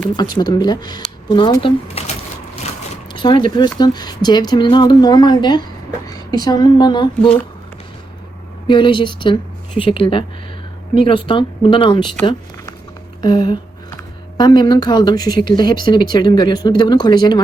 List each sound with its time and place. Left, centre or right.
0.0 s a woman's voice: centre
2.9 s a sound: centre
3.5 s a woman's voice: centre
7.2 s speech: centre
8.6 s a woman's voice: centre
12.2 s zipper: centre
13.2 s a woman's voice: centre